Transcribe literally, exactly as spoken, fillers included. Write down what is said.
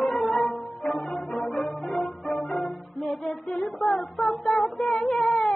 मेरे दिल पर को कहते हैं।